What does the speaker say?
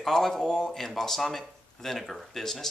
Olive oil and balsamic vinegar business.